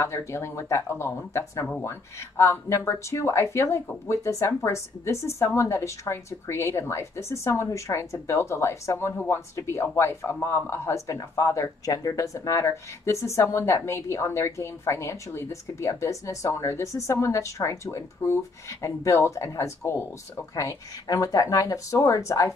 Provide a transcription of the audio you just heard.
They're dealing with that alone. That's number one. Number two, I feel like with this Empress, this is someone that is trying to create in life. This is someone who's trying to build a life, someone who wants to be a wife, a mom, a husband, a father. Gender doesn't matter. This is someone that may be on their game financially. This could be a business owner. This is someone that's trying to improve and build and has goals, okay? And with that Nine of Swords, I